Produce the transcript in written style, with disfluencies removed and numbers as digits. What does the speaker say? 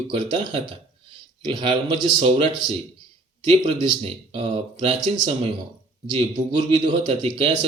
કરતા હતા. એટલે હાલમાં જે સૌરાષ્ટ્ર છે તે પ્રદેશને પ્રાચીન સમયમાં જે ભૂગોળવિદો હતા તે કયા